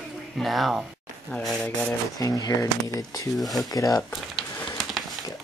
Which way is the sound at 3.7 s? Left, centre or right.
Left.